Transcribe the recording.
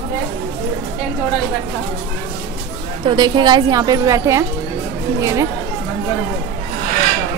एक जोड़ा ही बैठा। तो देखिए गाइस यहाँ पे भी बैठे हैं ये रे।